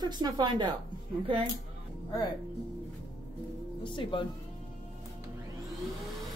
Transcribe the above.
Fixing to find out, okay? All right. We'll see, bud.